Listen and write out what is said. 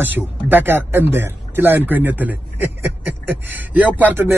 Show Dakar MDR ci laa leen koy nettalee. Yow partenaire.